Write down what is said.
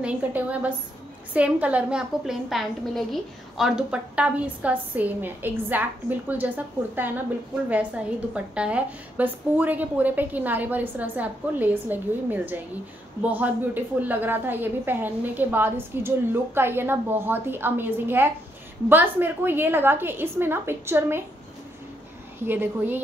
नहीं कटे हुए हैं, बस सेम कलर में आपको प्लेन पैंट मिलेगी और दुपट्टा भी इसका सेम है, एग्जैक्ट बिल्कुल जैसा कुर्ता है ना बिल्कुल वैसा ही दुपट्टा है। बस पूरे के पूरे पे किनारे पर इस तरह से आपको लेस लगी हुई मिल जाएगी। बहुत ब्यूटीफुल लग रहा था ये भी पहनने के बाद, इसकी जो लुक आई है ना बहुत ही अमेजिंग है। बस मेरे को ये लगा कि इसमें ना पिक्चर में ये देखो, ये।